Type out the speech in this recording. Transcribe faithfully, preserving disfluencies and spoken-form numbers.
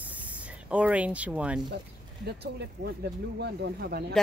Orange one. But the tulip one, the blue one don't have an The